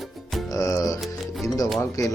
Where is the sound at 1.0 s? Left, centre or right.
Centre.